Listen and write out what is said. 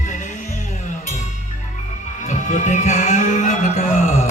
ขอบคุณนะครับแล้วก็